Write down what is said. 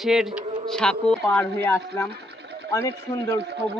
সাঁকো পার হয়ে আসলাম, অনেক সুন্দর সবুজ।